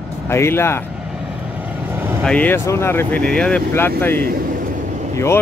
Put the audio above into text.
Ahí es una refinería de plata y oro.